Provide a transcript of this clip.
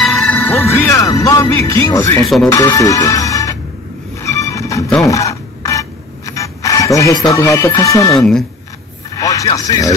Bom dia, 9:15. Mas funcionou perfeito. Então o restante do rádio tá funcionando, né? Aí.